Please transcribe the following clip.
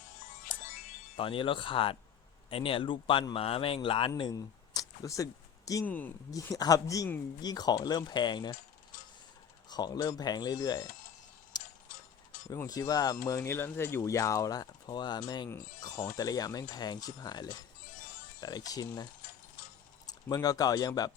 ตอนนี้เราขาดไอเนี่ยรูปปั้นหมาแม่ง1,000,000รู้สึกยิ่งอัพยิ่งของเริ่มแพงนะ ของเริ่มแพงเรื่อยๆผมคิดว่าเมืองนี้เราน่าจะอยู่ยาวละ เพราะว่าแม่งของแต่ละอย่างแม่งแพงชิบหายเลย แต่ละชิ้นนะ เมืองเก่าๆยังแบบ